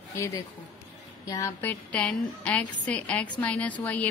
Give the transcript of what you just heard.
ये देखो यहाँ पे tan x से x minus हुआ, ये।